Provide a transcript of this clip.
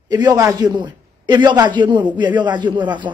Evbi ọ gha ye nuẹn, evbi ọ gha ye nuẹn vbe owiẹ, evbi ọ gha ye nuẹn vbe avan.